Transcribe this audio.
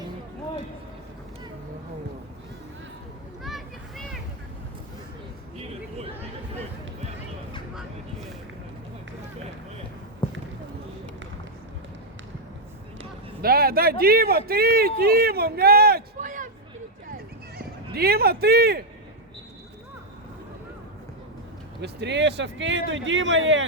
Да, Дима, ты, Дима, мяч! Дима, ты! Быстрее, вкидуй, Дима есть!